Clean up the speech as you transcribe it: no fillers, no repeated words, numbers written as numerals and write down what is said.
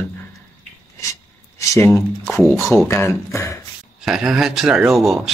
先苦后甘。闪闪还吃点肉不？